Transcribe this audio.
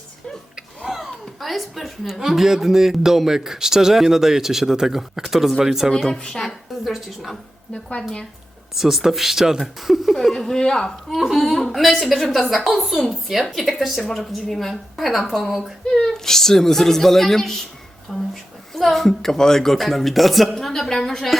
Ale jest pyszny. Biedny domek. Szczerze, nie nadajecie się do tego. A kto rozwalił cały dom? Najlepsze. Zazdrościsz nam. Dokładnie. Zostaw ścianę. Ja. My się bierzemy teraz za konsumpcję. Kitek też się może podzielimy. Trochę nam pomógł. Z czym? Z rozwaleniem? Dostaniesz to na przykład. No. Kawałek okna mi dadzą. No dobra, może.